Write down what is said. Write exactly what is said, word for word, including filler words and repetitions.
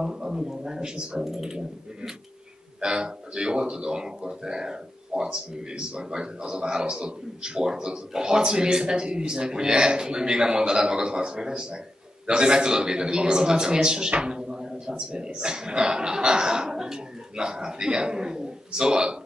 A világváros az Könyvében. Mm-hmm. Hogyha jól tudom, akkor te harcművész vagy, vagy az a választott sportod, a harcművészetet űzök. Ugye? Hogy még nem mondanád magad harcművésznek? De azért meg tudod védeni magad. Igazi harcművész sosem mondja magáról, hogy harcművész. Na hát igen. Szóval